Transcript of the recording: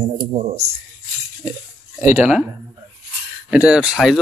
এটা বড় আছে। এইটা না, এটা সাইজ।